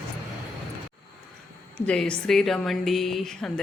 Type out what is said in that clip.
జై శ్రీరామ్ అండి. అందరి.